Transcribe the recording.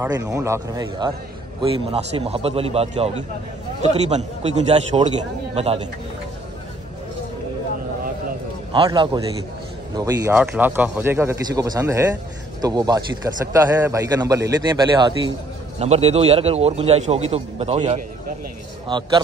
9.5 लाख रुपए यार, कोई मुनासिब मोहब्बत वाली बात क्या होगी? तकरीबन कोई गुंजाइश छोड़ के बता दें। 8 लाख हो जाएगी। लो भाई 8 लाख का हो जाएगा। अगर किसी को पसंद है तो वो बातचीत कर सकता है। भाई का नंबर ले लेते हैं पहले, हाथ ही नंबर दे दो यार, अगर और गुंजाइश होगी तो बताओ यार। कर लेंगे। हाँ कर।